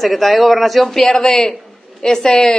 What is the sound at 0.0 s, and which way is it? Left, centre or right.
Speech, centre.